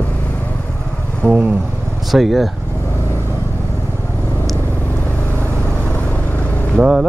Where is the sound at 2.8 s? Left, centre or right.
Left.